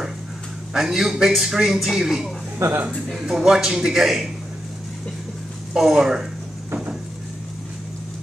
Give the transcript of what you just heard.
A new big screen TV for watching the game. Or